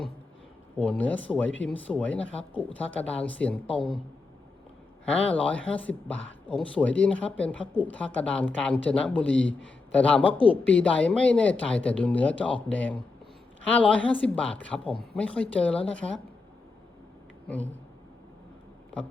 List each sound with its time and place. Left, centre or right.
0.8 s speech: centre
5.0 s speech: centre
10.3 s speech: left
10.7 s speech: centre